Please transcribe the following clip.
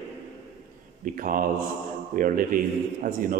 Because we are living, as you know,